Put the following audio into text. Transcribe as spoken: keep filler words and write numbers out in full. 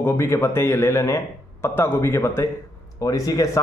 गोभी के पत्ते ये ले लेने हैं, पत्ता गोभी के पत्ते। और इसी के साथ।